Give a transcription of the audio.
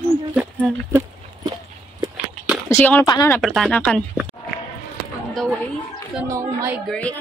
Kasi ako na paano, napertanakan. On the way to know my great.